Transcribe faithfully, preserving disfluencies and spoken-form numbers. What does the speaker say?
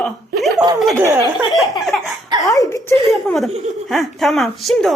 Yine mi olmadı? Ay, bir türlü yapamadım. Heh, tamam şimdi.